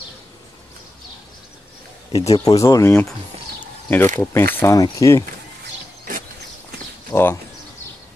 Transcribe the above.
E depois eu limpo. Ainda eu tô pensando aqui, ó.